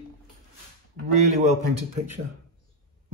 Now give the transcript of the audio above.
Really well painted picture.